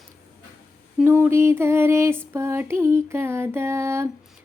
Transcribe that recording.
ನುಡಿದರೆ ಸ್ಫಟಿಕದ.